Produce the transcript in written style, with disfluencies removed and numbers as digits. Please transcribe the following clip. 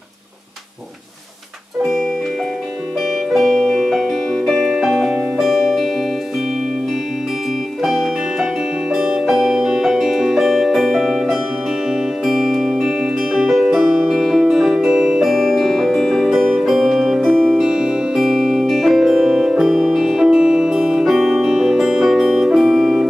(no speech)